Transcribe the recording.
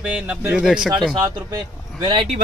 ये देख सकते हो। 7.5 रुपये वैरायटी।